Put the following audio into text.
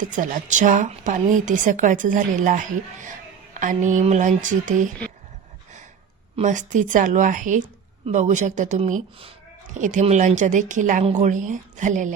तर चला, चहा पाणी इथे सकाळचं झालेलं आहे आणि मुलांची इथे मस्ती चालू आहे. बघू शकता तुम्ही, इथे मुलांच्या देखील आंघोळी झालेल्या.